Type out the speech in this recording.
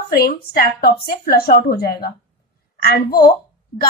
Frame stack top से flush out हो जाएगा एंड वो।